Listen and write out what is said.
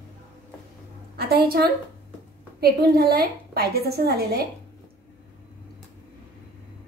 आता हे छान फेटून झालंय, पाहिजे तसं झालेलं आहे.